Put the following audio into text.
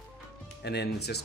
And then it's just